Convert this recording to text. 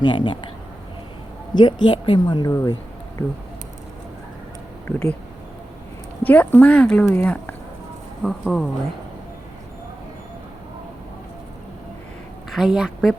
เนี่ย เยอะแยะไปหมดเลย ดู ดูดิ เยอะมากเลยอะ โอ้โห ใครอยากไป